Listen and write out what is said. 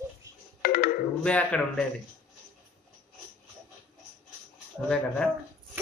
నువ్వే అక్కడ ఉండేది, నువ్వే కదా.